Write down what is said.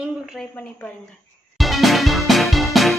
நீங்களும் ட்ரை பண்ணி பாருங்கள்.